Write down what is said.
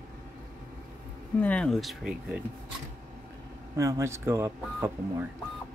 That looks pretty good. Well, let's go up a couple more.